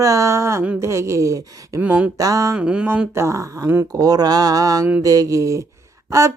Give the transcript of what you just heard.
꼬랑대기 몽땅 몽땅 꼬랑대기.